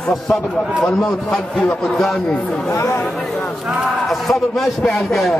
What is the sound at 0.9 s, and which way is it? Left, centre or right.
Speech, centre.